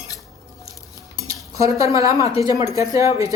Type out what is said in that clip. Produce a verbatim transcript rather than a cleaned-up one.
खरं तर मला मातीच्या मडक्याच्या.